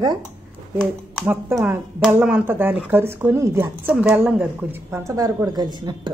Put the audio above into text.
మొత్తం బెల్లం అంతా దాన్ని కరుసుకొని, ఇది అచ్చం బెల్లం కాదు, కొంచెం పంచదార కూడా కలిసినట్టు.